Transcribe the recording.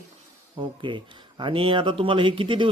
Okay. आणि आता तुम्हाला हे किती दिवस?